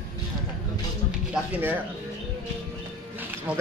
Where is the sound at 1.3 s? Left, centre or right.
Centre.